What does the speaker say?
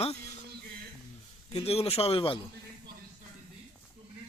কিন্তু এগুলো সবই বালু।